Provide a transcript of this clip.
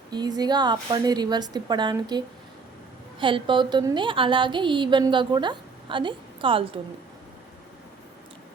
ఈజీగా అప్పని రివర్స్ తిప్పడానికి హెల్ప్ అవుతుంది. అలాగే ఈవెన్గా కూడా అది కాలుతుంది.